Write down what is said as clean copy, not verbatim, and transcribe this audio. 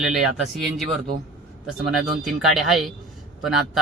आता CNG भरतो. तसं म्हणा 2-3 काड्या आहे, पण आता.